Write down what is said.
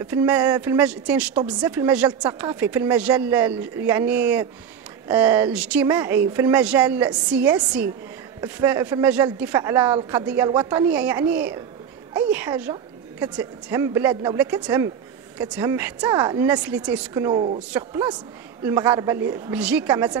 في المجال تينشطوا بزاف في المجال الثقافي، في المجال يعني الاجتماعي، في المجال السياسي، في المجال الدفاع على القضية الوطنية. يعني اي حاجة كتهم بلادنا ولا كتهم حتى الناس اللي تيسكنوا sur place، المغاربة اللي في بلجيكا مثلا.